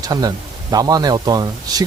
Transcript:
찾는 나만의 어떤 시간.